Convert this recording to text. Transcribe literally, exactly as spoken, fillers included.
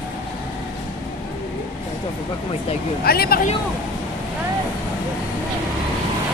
Attends, faut pas qu'on mette ta gueule. Allez Mario.